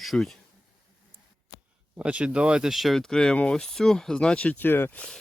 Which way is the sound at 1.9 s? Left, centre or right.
Right.